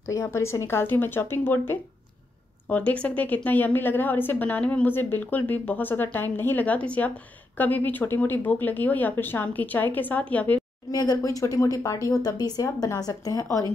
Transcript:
तो यहाँ पर इसे निकालती हूँ मैं चॉपिंग बोर्ड पे और देख सकते हैं कितना यम्मी लग रहा है। और इसे बनाने में मुझे बिल्कुल भी बहुत ज़्यादा टाइम नहीं लगा। तो इसे आप कभी भी छोटी मोटी भूख लगी हो या फिर शाम की चाय के साथ या फिर में अगर कोई छोटी मोटी पार्टी हो तब भी इसे आप बना सकते हैं और।